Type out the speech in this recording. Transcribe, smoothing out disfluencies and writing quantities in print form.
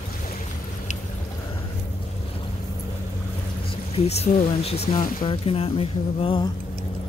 So peaceful when she's not barking at me for the ball.